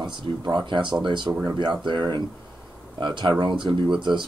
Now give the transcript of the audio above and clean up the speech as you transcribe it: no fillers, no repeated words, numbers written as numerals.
Wants to do broadcasts all day, so we're going to be out there, and Tyrone's going to be with us.